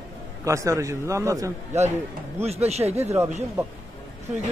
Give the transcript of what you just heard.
Gazete aracılığıyla anlatın. Tabii. Yani bu hizmet şey nedir abicim? Bak şunu.